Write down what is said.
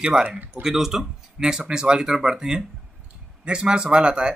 के बारे में। ओके दोस्तों, नेक्स्ट अपने सवाल की तरफ बढ़ते हैं। नेक्स्ट हमारा सवाल आता है।